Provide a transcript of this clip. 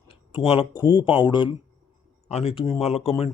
तुम्हाला खूप आवडेल आणि तुम्ही मला कमेंट.